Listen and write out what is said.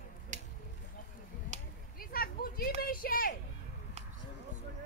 Lisa, zbudzimy się!